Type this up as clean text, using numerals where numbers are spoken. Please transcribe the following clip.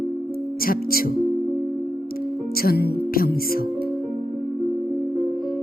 잡초 전병석.